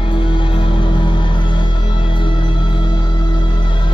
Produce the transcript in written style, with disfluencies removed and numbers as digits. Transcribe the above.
(no speech)